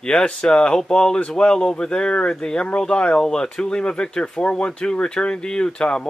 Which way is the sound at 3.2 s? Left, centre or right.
Left.